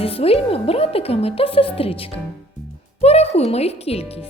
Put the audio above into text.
Зі своїми братиками та сестричками. Порахуймо їх кількість.